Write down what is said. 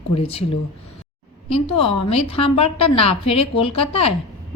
করেছিল। কিন্তু অমিত হামবার্গটা না ফেরে কলকাতায়।